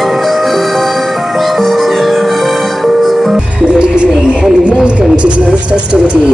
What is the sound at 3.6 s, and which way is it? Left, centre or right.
Speech, right.